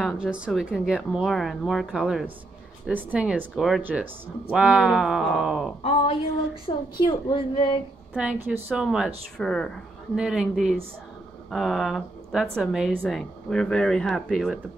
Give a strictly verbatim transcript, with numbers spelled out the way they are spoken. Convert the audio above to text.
Just so we can get more and more colors. This thing is gorgeous. Wow. Oh, you look so cute, Ludwig. Thank you so much for knitting these. Uh, that's amazing. We're very happy with the